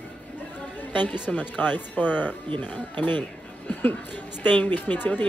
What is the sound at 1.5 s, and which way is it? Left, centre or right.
Speech, left.